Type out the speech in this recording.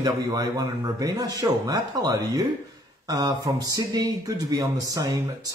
WA1 and Robina. Cheryl Mapp, hello to you. From Sydney, good to be on the same